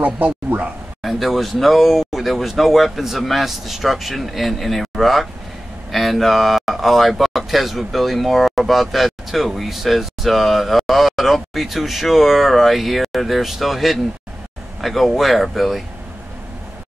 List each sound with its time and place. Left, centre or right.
0.0 s speech: right
1.0 s speech: centre